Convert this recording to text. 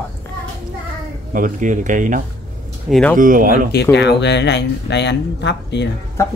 Mà bên kia thì cây inox. Inox. Cưa bỏ luôn. Kia cao ghê, đây anh thấp đi nè. Thấp.